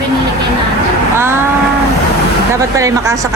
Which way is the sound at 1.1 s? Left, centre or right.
Centre.